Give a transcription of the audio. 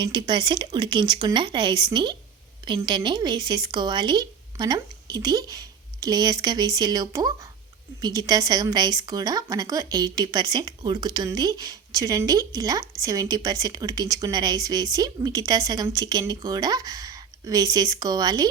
70% ఉడికించుకున్న రైస్ని వెంటనే వేసేసుకోవాలి. మనం ఇది లేయర్స్గా వేసేలోపు మిగతా సగం రైస్ కూడా మనకు 80% ఉడుకుతుంది. చూడండి, ఇలా 70% ఉడికించుకున్న రైస్ వేసి మిగతా సగం చికెన్ని కూడా వేసేసుకోవాలి.